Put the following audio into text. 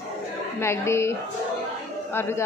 McD और।